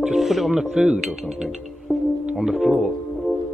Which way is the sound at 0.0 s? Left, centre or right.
Centre.